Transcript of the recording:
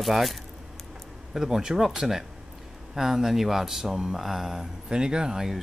Bag with a bunch of rocks in it, and then you add some vinegar. I use